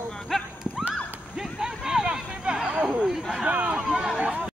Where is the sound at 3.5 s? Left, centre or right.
Right.